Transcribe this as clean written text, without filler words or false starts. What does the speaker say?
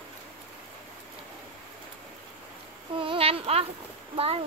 ញ៉ាំអស់បាយ។